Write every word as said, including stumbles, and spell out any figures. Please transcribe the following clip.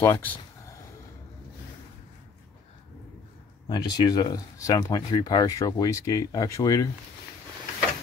Flex. I just use a seven point three Power Stroke wastegate actuator.